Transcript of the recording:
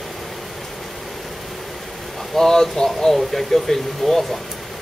Ja, da orker jeg ikke å filme nå, altså.